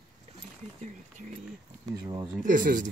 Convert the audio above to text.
23, 33. These are all zinc. This is